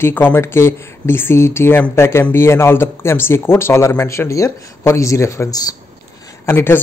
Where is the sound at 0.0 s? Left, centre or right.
Left.